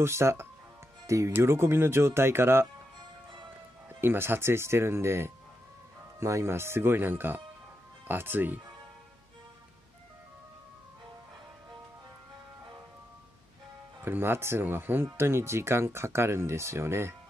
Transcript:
したっていう喜びの状態から今撮影してるんで、まあ今すごいなんか熱い。これ待つのが本当に時間かかるんですよね。